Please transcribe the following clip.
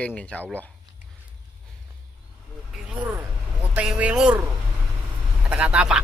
Insyaallah. Oke lur, OTW lur. Kata-kata apa?